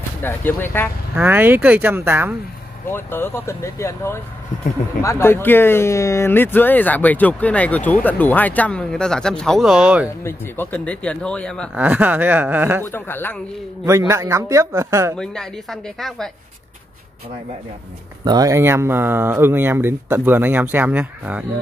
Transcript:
Để kiếm cái khác. Hai cây 180. Thôi tớ có cần lấy tiền thôi. Cây kia lít rưỡi giả 70, cái này của chú tận đủ 200, người ta giả 160 rồi. Mình chỉ có cần lấy tiền thôi em ạ. À thế à. Mua trong khả năng mình lại ngắm tiếp. Mình lại đi săn cái khác vậy. Con này bệ đẹp này. Đấy anh em ưng anh em đến tận vườn anh em xem nhé. Đấy.